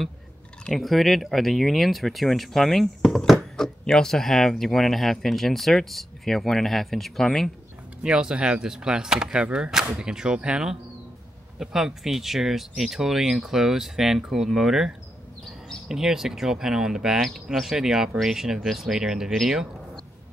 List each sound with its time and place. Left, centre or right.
0.7 s speech: centre
8.0 s speech: centre